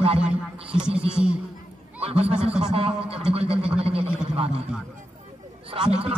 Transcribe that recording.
किसी किसी गोलपोस्ट में दर्शकों को जब गोल देखने को मिलेंगे, धन्यवाद।